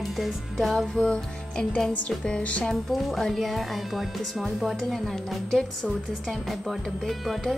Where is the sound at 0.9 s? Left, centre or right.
Centre.